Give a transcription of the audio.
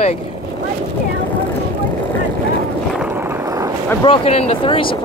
I broke it into three.